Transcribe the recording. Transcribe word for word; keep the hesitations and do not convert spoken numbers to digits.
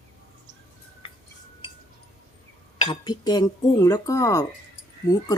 ผัดพริกแกงกุ้งแล้วก็ หมูกร